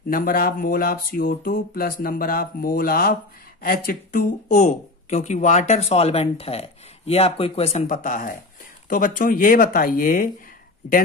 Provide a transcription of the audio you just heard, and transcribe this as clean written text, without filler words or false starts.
Number of mole of CO2 plus number of mole of H2O, क्योंकि water solvent है, ये आपको equation पता है। तो बच्चों ये बताइए।